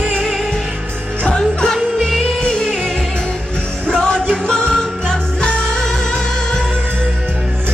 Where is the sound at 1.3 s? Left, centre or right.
Centre.